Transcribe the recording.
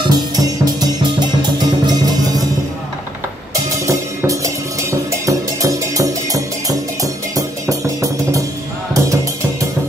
(no speech)